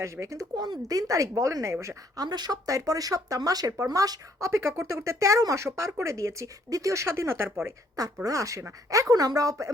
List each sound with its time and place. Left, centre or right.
0.0 s speech: right
0.5 s speech: right
2.1 s speech: right
2.6 s speech: right
4.4 s speech: right
7.9 s speech: right